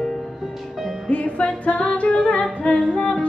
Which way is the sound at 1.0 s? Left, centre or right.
Left.